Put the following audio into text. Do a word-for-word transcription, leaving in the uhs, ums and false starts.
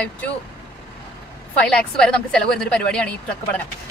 To five lakhs വരെ നമുക്ക് ചിലവ് വരുന്നൊരു പരിപാടിയാണ് ഈ ട്രക്ക് പഠനം.